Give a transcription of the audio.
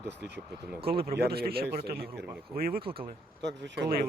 Слідчо оперативна група. Я Коли прибуде не являюся слідча оперативна її група? керівником. Ви її викликали? Так, звичайно. Коли?